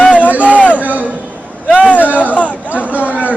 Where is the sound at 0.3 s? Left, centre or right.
Right.